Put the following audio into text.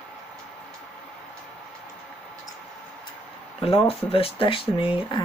The Last of Us, Destiny.